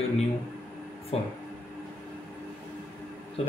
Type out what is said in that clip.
Your new phone. So.